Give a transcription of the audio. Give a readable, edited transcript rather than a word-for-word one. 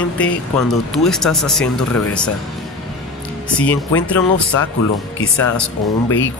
Cuando tú estás haciendo reversa, si encuentra un obstáculo quizás o un vehículo.